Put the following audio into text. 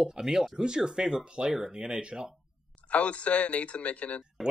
Emil, who's your favorite player in the NHL? I would say Nathan MacKinnon.